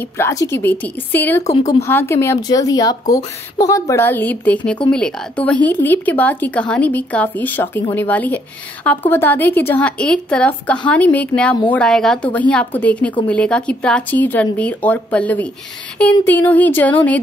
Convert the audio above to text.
प्राची की बेटी सीरियल कुमकुम भाग्य में अब जल्द ही आपको बहुत बड़ा लीप देखने को मिलेगा। तो वहीं लीप के बाद की कहानी भी काफी शॉकिंग होने वाली है। आपको बता दें कि जहां एक तरफ कहानी में एक नया मोड़ आएगा, तो वहीं आपको देखने को मिलेगा कि प्राची, रणबीर और पल्लवी, इन तीनों ही जनों ने।